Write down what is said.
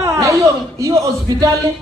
Na hiyo hospitali.